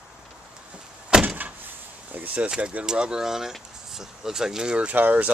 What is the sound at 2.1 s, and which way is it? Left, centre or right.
Speech, right.